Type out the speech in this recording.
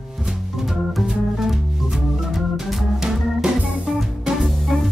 (no speech)